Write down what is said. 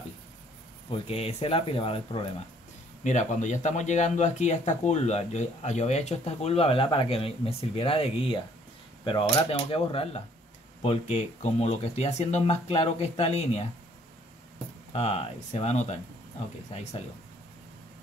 Porque ese lápiz le va a dar problema. Mira, cuando ya estamos llegando aquí a esta curva, yo había hecho esta curva, ¿verdad? Para que me sirviera de guía. Pero ahora tengo que borrarla. Porque como lo que estoy haciendo es más claro que esta línea, ay, se va a notar. Ok, ahí salió.